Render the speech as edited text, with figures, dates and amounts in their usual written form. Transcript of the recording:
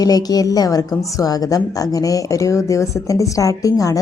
ഇതിലേക്ക് എല്ലാവർക്കും സ്വാഗതം. അങ്ങനെ ഒരു ദിവസത്തിന്റെ സ്റ്റാർട്ടിംഗ് ആണ്.